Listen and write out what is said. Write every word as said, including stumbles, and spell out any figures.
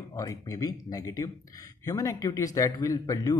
or it may be negative. Human activities that will pollute.